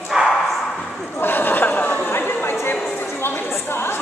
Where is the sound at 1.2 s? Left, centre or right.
Left.